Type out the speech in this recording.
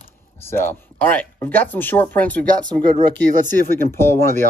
So, all right, we've got some short prints. We've got some good rookies. Let's see if we can pull one of the